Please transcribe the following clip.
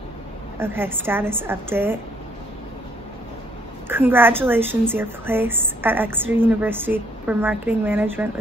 Okay, status update. Congratulations, your place at Exeter University for Marketing Management.